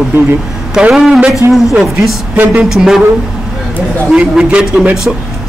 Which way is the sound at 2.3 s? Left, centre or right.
Right.